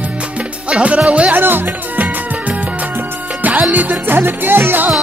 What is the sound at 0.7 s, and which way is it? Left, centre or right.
Music, right.